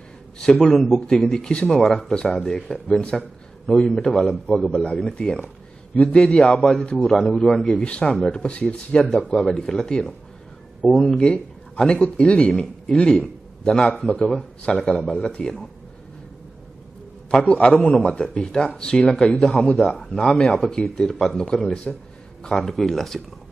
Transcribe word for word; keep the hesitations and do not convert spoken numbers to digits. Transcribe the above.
සෙබළුන් භුක්ති විඳි කිසිම වරප්‍රසාදයක වෙනසක් නොවීමට වග බලාගෙන තියෙනවා. යුද්ධයේදී ආබාධිත වූ රණවිරුවන්ගේ විශ්‍රාම වැටුප සියයට සීයක් දක්වා වැඩි කරලා තියෙනවා. ඔවුන්ගේ අනෙකුත් ඉල්ලීම් ඉල්ලීම් ධනාත්මකව සලකලා බලලා තියෙනවා. පටු අරමුණු මත පිහිටා ශ්‍රී ලංකා යුද හමුදා නාමය අපකීර්තියට පත් නොකරන ලෙස කාරුණිකව ඉල්ලා සිටිනවා.